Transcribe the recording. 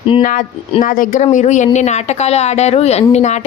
నా దగ్గర మీరు ఎన్ని నాటకాలు ఆడారు, ఎన్ని నాటకాలు.